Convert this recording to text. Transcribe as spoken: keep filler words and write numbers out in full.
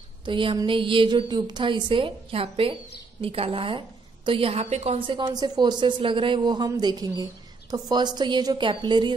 तो ये हमने ये जो ट्यूब था इसे यहाँ पे निकाला है। तो यहाँ पे कौन से कौन से फोर्सेस लग रहे हैं वो हम देखेंगे। तो फर्स्ट तो ये जो कैपिलरी।